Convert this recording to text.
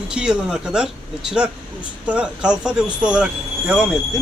Yılına kadar çırak, usta, kalfa ve usta olarak devam ettim.